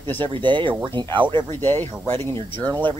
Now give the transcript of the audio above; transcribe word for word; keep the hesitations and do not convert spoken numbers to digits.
This every day, or working out every day, or writing in your journal every